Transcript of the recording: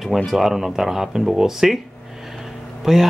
To win, so I don't know if that'll happen, but we'll see. But yeah,